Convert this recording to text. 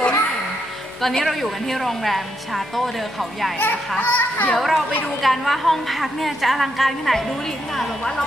ตอนนี้เราอยู่กันที่โรงแรมชาโต้เดอเขาใหญ่นะคะ เดี๋ยวเราไปดูกันว่าห้องพักเนี่ยจะอลังการขนาดไหนดูดิขนาดแบบว่าเรา